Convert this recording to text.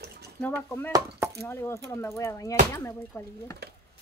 ¿No va a comer? No, le digo, solo me voy a bañar, ya me voy para la iglesia.